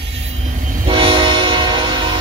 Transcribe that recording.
(no speech)